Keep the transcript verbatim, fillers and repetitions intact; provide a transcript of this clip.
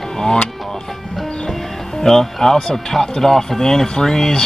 On, off. Uh, I also topped it off with antifreeze.